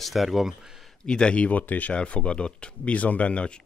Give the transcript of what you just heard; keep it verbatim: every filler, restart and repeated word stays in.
Esztergom ide hívott és elfogadott. Bízom benne, hogy